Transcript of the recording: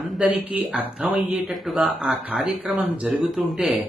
అందరికీ అర్థమయ్యేటట్టుగా ఆ కార్యక్రమం జరుగుతుంటే.